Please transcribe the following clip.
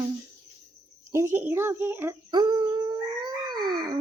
อีกทีอีกรอบพี่อ่ะ